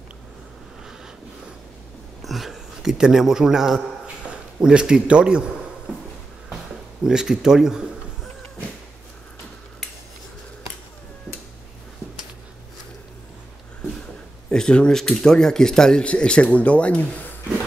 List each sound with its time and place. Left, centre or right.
2.2 s a man's voice: centre
6.5 s a sound: centre
14.5 s speech: centre